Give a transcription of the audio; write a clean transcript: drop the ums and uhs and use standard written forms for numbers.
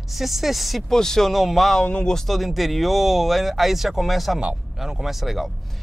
Se você se posicionou mal, não gostou do interior, aí você já começa mal, já não começa legal.